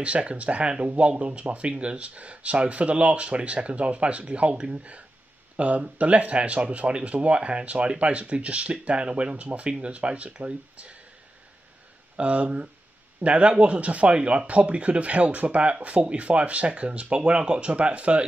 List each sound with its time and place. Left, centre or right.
0.0 s speech: right
12.2 s speech: right